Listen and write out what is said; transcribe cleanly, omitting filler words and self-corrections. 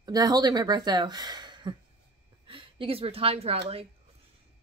I'm not holding my breath though, because we're time traveling.